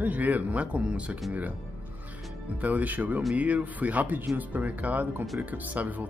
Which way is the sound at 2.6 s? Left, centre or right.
Right.